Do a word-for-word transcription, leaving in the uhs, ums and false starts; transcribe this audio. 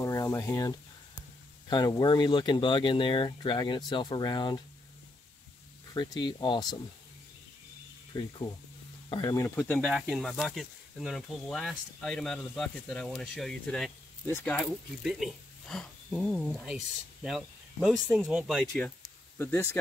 Around my hand. Kind of wormy looking bug in there, dragging itself around. Pretty awesome. Pretty cool. All right, I'm gonna put them back in my bucket, and then I'm gonna pull the last item out of the bucket that I wanna show you today. This guy, ooh, he bit me. Ooh. Nice. Now, most things won't bite you, but this guy